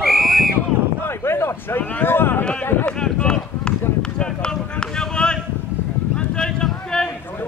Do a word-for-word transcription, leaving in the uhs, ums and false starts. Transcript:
Hey, we're not cheating, you are.